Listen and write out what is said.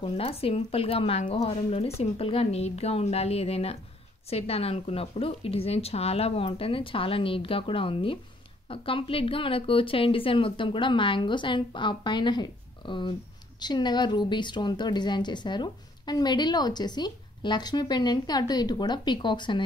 కాకుండా సింపుల్గా మ్యాంగో హారంలోని సింపుల్గా నీట్గా ఉండాలి ఏదైనా సెట్ అని అనుకున్నప్పుడు ఈ డిజైన్ చాలా బాగుంటుంది, చాలా నీట్గా కూడా ఉంది. కంప్లీట్గా మనకు చైన్ డిజైన్ మొత్తం కూడా మ్యాంగోస్ అండ్ పైన చిన్నగా రూబీ స్టోన్తో డిజైన్ చేశారు. అండ్ మిడిల్లో వచ్చేసి లక్ష్మీ పెండెంట్కి అటు ఇటు కూడా పీకాక్స్ అనేవి.